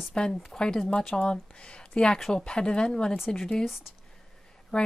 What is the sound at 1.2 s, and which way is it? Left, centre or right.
Speech, left.